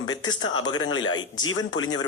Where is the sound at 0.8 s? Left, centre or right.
Left.